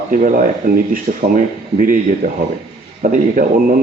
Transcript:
রাত্রিবেলা একটা নির্দিষ্ট সময়ে বেরিয়ে যেতে হবে। কাজে এটা অন্য।